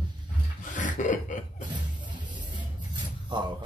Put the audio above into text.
Oh.